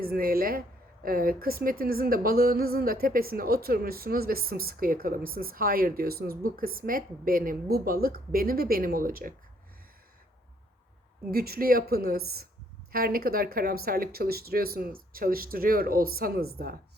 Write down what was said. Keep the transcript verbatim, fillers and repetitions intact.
İzniyle e, kısmetinizin de balığınızın da tepesine oturmuşsunuz ve sımsıkı yakalamışsınız. Hayır diyorsunuz. Bu kısmet benim, bu balık benim ve benim olacak. Güçlü yapınız, her ne kadar karamsarlık çalıştırıyorsunuz, çalıştırıyor olsanız da.